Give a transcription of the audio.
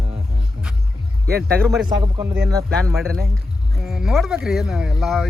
ಏನು ಟಗರು ಮರಿ ಸಾಕಬೇಕು ಅನ್ನೋದು ಏನಾರ ಪ್ಲಾನ್ ಮಾಡ್ರೇನೆ ಹೆಂಗೆ? ನೋಡ್ಬೇಕ್ರಿ, ಏನು ಎಲ್ಲ.